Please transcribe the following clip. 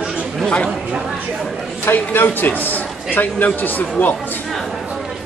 Take notice. Take notice of what?